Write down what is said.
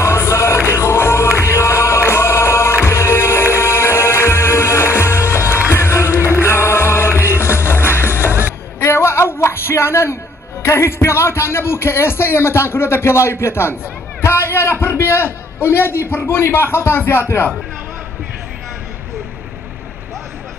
ئێوە ئەو وەحشیانەن کە هیچ پێڵاوتان نەبوو کە ئێستا ئێمەتان کردۆتە پێڵاوی پێتان. تا ئێرە پڕ بێ ئومێدی پڕبوونی باخەڵتان زیاترە.